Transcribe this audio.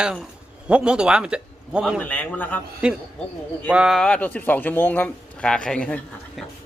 6 โมงตัวมันจะ6 โมง มันแรงมันแล้วครับ นี่ 6 โมงเย็น ว่าตัว12 ชั่วโมงครับ ขาแข็ง.